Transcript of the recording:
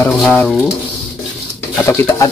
Haru-haru atau kita.